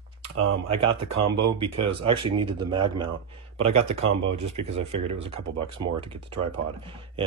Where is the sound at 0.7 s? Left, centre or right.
Centre.